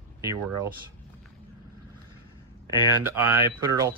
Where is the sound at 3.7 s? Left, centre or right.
Centre.